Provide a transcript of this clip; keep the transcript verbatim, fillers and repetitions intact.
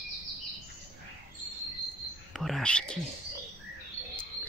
Porażki.